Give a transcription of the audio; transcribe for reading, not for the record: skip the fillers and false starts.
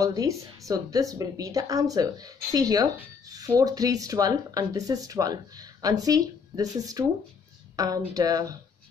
All these, so this will be the answer. See here, 4 3 is 12 and this is 12, and see this is 2 and